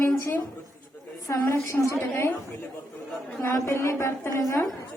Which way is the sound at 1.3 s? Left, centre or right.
Left.